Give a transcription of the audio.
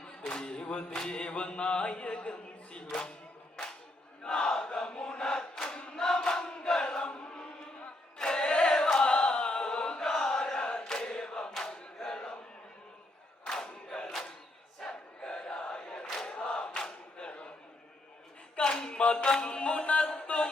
ദേവദേവനായകം ശിവം. നാദമുണർത്തുന്ന മംഗളം ദേവാ Onkara ദേവമംഗളം മംഗളം ശങ്കരായ ദേവാ മംഗളം. Kanmadam ഉണർത്തും.